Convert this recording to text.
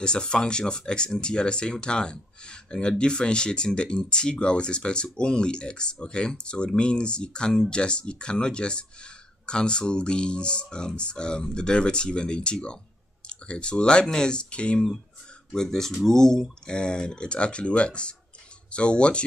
is a function of x and t at the same time, and you're differentiating the integral with respect to only x. Okay, so it means you cannot just cancel these the derivative and the integral. Okay, so Leibniz came with this rule and it actually works. So what